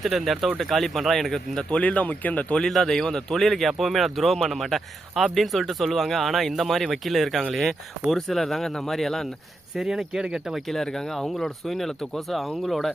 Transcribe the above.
இந்த இடத்த விட்டு காலி பண்ணுறான், எனக்கு இந்த தொழில் தான் முக்கியம், இந்த தொழில் தான் தெய்வம், இந்த தொழிலுக்கு எப்போவுமே நான் துரோகம் பண்ண மாட்டேன் அப்படின்னு சொல்லிட்டு சொல்லுவாங்க. ஆனால் இந்த மாதிரி வக்கீல் இருக்காங்களே ஒரு சிலர் தாங்க இந்த மாதிரி எல்லாம் சரியான கேடு கெட்ட வக்கீலாக இருக்காங்க. அவங்களோட சுயநலத்துக்கோசரம் அவங்களோட